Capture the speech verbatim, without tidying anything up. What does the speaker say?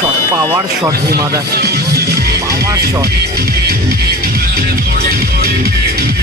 Power shot Hima Das, power shot.